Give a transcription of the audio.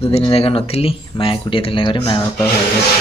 2 ଦିନ ଯାକ ନଥିଲି, ମା ଏକୁଟିଆ ଥିଲା ଘରେ, ମା, ବାପା, ଭାଇ।